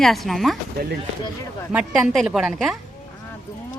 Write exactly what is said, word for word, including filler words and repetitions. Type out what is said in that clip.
చేస్తున్నామా? మట్టి అంతా వెళ్ళిపోవడానికా? దుమ్ము.